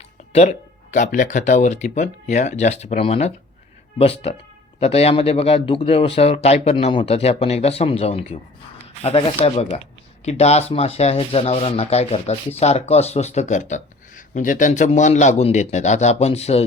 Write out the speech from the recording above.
तर आपल्या खतावरती पण या जास्त प्रमाणात बसतात. तर आता यामध्ये बघा, दुग्ध व्यवसायावर काय परिणाम होतात हे आपण एकदा समजावून घेऊ. आता कसं आहे बघा की डास, माश्या हे जनावरांना काय करतात की सारखं अस्वस्थ करतात, म्हणजे त्यांचं मन लागून देत नाहीत. आता आपण.